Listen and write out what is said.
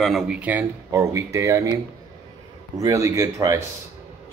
On a weekend or a weekday, I mean. Really good price.